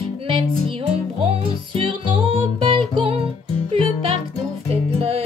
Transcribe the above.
Même si on bronze sur nos balcons, le parc nous fait de l'œil.